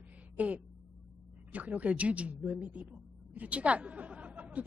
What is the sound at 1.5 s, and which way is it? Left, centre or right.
A woman's voice, right.